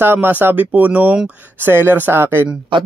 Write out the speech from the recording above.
Sabi po nung seller sa akin. At